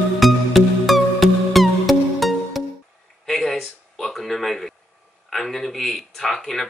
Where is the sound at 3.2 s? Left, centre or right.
Centre.